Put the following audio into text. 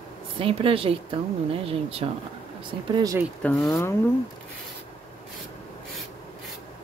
Sempre ajeitando, né, gente, ó. Sempre ajeitando.